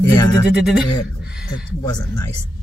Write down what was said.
Yeah, it wasn't nice.